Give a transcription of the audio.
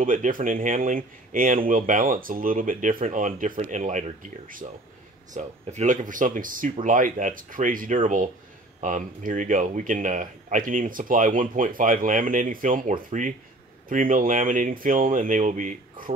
Bit different in handling and will balance a little bit different on different and lighter gear. So if you're looking for something super light that's crazy durable, here you go. We can I can even supply 1.5 laminating film or 3 mil laminating film, and they will be